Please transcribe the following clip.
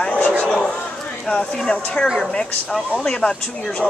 She's a little female terrier mix, only about 2 years old.